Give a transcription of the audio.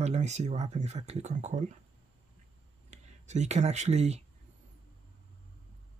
Let me see what happens if I click on call. So you can actually